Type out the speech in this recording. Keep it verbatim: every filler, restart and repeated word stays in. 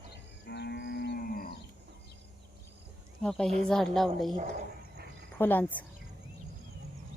हो का, हे झाड लावलं इथं फुलांचं.